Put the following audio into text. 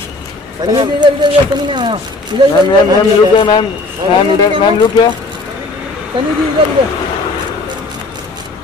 सनी जी इधर इधर इधर, सनी मैम इधर। Ma'am ma'am ma'am look है, मैम मैम इधर, मैम लुक है। सनी जी इधर इधर।